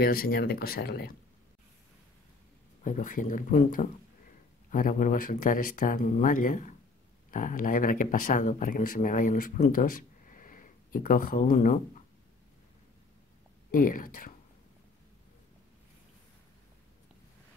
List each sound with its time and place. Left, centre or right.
0.0 s speech: left
2.8 s speech: left
13.7 s speech: left